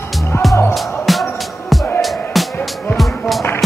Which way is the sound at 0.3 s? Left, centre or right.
Left.